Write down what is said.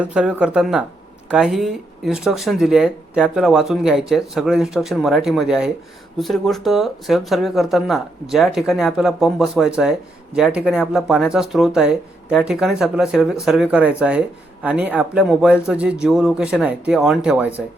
Self सर्वे करताना काही instruction दिले आहेत, ते आपल्याला वाचून घ्यायचे आहेत. सगळे इन्स्ट्रक्शन मराठीमध्ये आहे. दुसरी गोष्ट, सेल्फ सर्वे करताना ज्या ठिकाणी आपल्याला पंप बसवायचा आहे, ज्या ठिकाणी आपला पाण्याचा स्रोत आहे, त्या ठिकाणीच आपल्याला सर्वे करायचा आहे आणि आपल्या मोबाईलचं जे जिओ लोकेशन आहे ते ऑन ठेवायचं आहे.